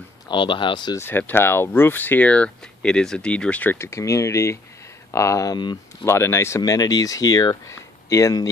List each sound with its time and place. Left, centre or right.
0.3 s speech: left
0.9 s speech: left
3.7 s speech: left
6.0 s speech: left
6.6 s speech: left